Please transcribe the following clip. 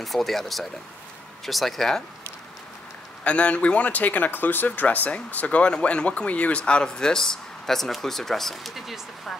And fold the other side in, just like that. And then we want to take an occlusive dressing. So go ahead and what can we use out of this that's an occlusive dressing? You could use the plastic.